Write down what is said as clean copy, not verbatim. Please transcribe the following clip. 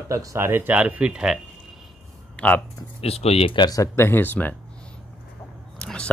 तक 4.5 फीट है। आप इसको ये कर सकते हैं। इसमें।